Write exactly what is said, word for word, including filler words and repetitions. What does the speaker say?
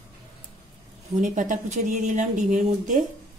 ধনে পাতা কুচো দিয়ে দিলাম ডিমের মধ্যে।